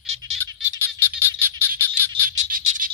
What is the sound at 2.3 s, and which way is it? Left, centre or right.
Frog, centre.